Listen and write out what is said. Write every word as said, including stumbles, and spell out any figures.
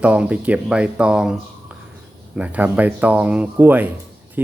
ตองไปเก็บใบตอง นะครับ ใบตองกล้วย